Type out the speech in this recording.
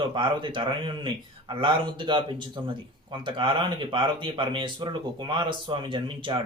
పార్వతి తనయుణ్ణి అల్లారుముద్దుగా పెంచుతున్నది. కొంతకాలానికి పార్వతీ పరమేశ్వరులకు కుమారస్వామి జన్మించాడు.